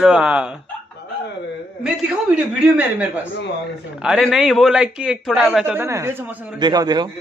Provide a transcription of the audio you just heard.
हाँ। मैं दिखाऊं वीडियो, वीडियो मेरे पास। अरे नहीं, वो लाइक कि एक थोड़ा वैसा होता है ना। दिखाओ दिखाओ।